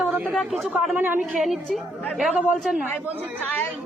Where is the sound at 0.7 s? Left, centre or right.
Right.